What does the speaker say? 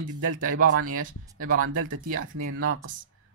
الدلتا عبارة عن إيش؟ عبارة عن delta T على 2 ناقص.